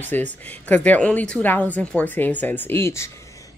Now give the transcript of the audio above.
Because they're only $2.14 each.